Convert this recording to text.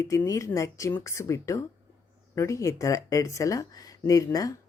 ರೀತಿ ನೀರನ್ನ ಚಿಮುಕಿಸ್ಬಿಟ್ಟು ನೋಡಿ, ಈ ಥರ ಎರಡು ಸಲ ನೀರನ್ನ.